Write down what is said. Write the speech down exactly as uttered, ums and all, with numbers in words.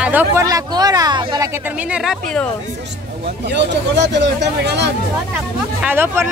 A dos por la cora, para que termine rápido. Y los chocolates los están regalando. A dos por la